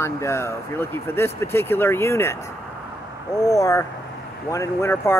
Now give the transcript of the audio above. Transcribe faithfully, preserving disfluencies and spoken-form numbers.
If you're looking for this particular unit or one in Winter Park.